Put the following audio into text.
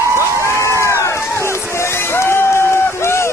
He's wearing bib number 3.